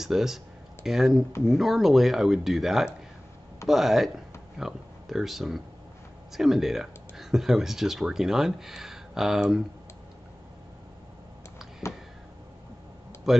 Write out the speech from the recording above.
This, and normally I would do that, but oh, there's some salmon data that I was just working on. But